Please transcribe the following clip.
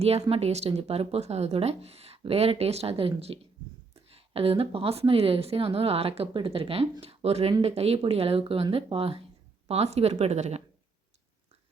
வித்தியாசமாக டேஸ்ட் இருந்துச்சு. பருப்பு சாதத்தோட வேறு டேஸ்ட்டாக தெரிஞ்சிச்சு. அது வந்து பாஸ்மதி அரிசி நான் வந்து ஒரு அரை கப்பு எடுத்திருக்கேன். ஒரு 2 கைப்பிடி அளவுக்கு வந்து பாசி பருப்பு எடுத்திருக்கேன்.